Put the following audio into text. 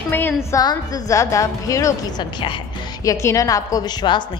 में इंसान से ज्यादा भेड़ों की संख्या है। यकीनन आपको विश्वास नहीं।